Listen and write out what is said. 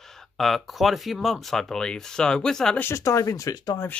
quite a few months, I believe. So with that, let's just dive into it. Dive